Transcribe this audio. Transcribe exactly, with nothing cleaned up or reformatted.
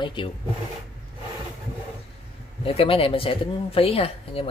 Mấy triệu. Thì cái máy này mình sẽ tính phí ha, nhưng mà.